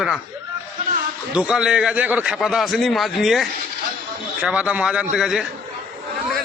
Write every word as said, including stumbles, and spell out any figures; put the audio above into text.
না, দোকান লেগে গেছে, এখন খেপাদা আসেনি মাছ নিয়ে, খেপাদা মাছ আনতে গেছে।